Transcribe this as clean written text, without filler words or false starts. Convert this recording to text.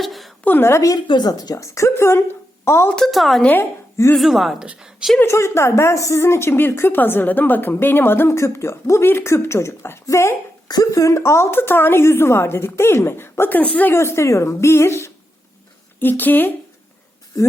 Bunlara bir göz atacağız. Küpün 6 tane yüzü vardır. Şimdi çocuklar, ben sizin için bir küp hazırladım. Bakın, benim adım küp diyor. Bu bir küp çocuklar. Ve küpün 6 tane yüzü var dedik, değil mi? Bakın, size gösteriyorum. 1, 2,